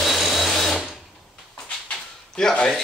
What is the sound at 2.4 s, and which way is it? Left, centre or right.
Speech, centre.